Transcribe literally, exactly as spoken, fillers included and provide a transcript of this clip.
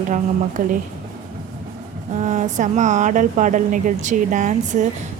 சொல்கிறாங்க மக்களே. செம்ம ஆடல் பாடல் நிகழ்ச்சி, டான்ஸு.